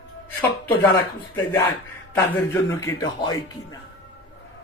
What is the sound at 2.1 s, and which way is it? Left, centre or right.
Speech, centre.